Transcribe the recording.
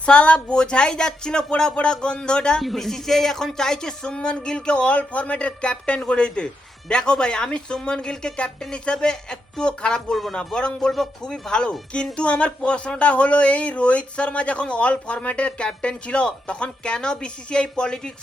সালা বোঝাই যাচ্ছিল পোড়া পোড়া গন্ধটা। বিসিসিআই এখন চাইছে শুভমন গিলকে অল ফরম্যাটের ক্যাপ্টেন করে দিতে। দেখো ভাই, আমি শুভমন গিলকে ক্যাপ্টেন হিসাবে একটুও খারাপ বলবো না, বরং বলবো খুবই ভালো। কিন্তু আমার প্রশ্নটা হলো, এই রোহিত শর্মা যখন অল ফরম্যাটের ক্যাপ্টেন ছিল তখন কেন বিসিসিআই পলিটিক্স